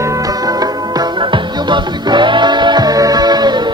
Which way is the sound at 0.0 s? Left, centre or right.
Right.